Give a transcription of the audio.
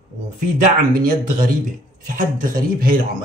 وفي دعم من يد غريبة، في حد غريب هيدعمك.